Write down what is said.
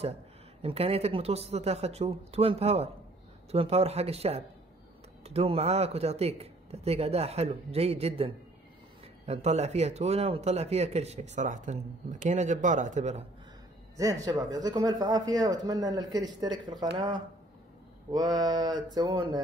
امكانيتك متوسطة تاخذ شو؟ Twin Power. Twin Power حق الشعب، تدوم معاك وتعطيك أداء حلو جيد جدا. نطلع فيها تونة ونطلع فيها كل شيء، صراحة ماكينة جبارة اعتبرها. زين شباب، يعطيكم الف عافية، وأتمنى ان الكل يشترك في القناة وتسوون.